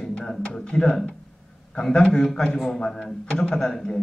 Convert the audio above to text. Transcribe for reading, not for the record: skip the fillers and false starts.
있는 그 길은 강당 교육 가지고만은 부족하다는 게.